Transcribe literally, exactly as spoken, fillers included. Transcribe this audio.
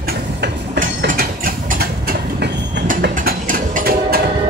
(no speech)